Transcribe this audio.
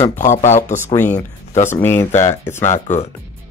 Pop out the screen doesn't mean that it's not good.